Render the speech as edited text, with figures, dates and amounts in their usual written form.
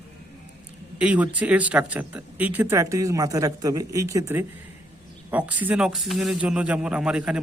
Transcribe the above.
এই হচ্ছে এর স্ট্রাকচারটা। এই ক্ষেত্রে একটা জিনিস মাথায় রাখতে হবে, এই ক্ষেত্রে অক্সিজেন অক্সিজেনের জন্য যেমন আমার এখানে।